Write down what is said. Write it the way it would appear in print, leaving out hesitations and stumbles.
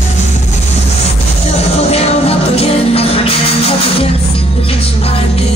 Up, down, up again, up against the pressure I'm in.